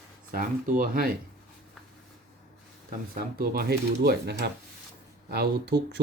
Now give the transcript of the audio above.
3 ตัวให้ ทำ3ตัวมาให้ดูด้วยนะครับ เอาทุกชุด